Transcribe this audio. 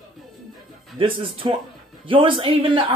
This is 20. Yo, this ain't even the